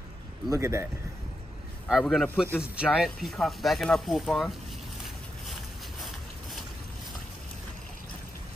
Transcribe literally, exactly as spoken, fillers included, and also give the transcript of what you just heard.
Look at that. All right, we're gonna put this giant peacock back in our pool pond.